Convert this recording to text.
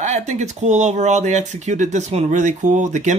I think it's cool overall. They executed this one really cool. The gimmick.